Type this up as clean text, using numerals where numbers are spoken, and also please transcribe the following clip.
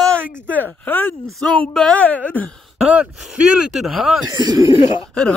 Legs, they're hurting so bad. I can't feel it, it hurts. It